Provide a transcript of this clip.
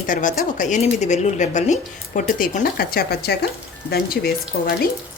తర్వాత ఒక 8 వెల్లుల్లి రెబ్బల్ని పొట్టు తీయకుండా కచ్చా పచ్చాగా దంచి వేసుకోవాలి.